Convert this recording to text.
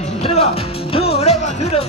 들어가 들어가 들어가.